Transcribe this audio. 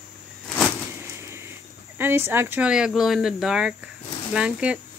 And it's actually a glow-in-the-dark blanket.